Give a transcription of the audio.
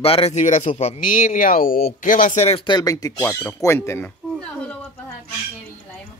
¿Va a recibir a su familia o qué va a hacer usted el 24? Cuéntenos. No, solo voy a pasar con Kevin y la Emma.